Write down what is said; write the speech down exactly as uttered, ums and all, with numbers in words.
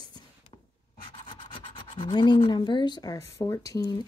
Winning numbers are fourteen.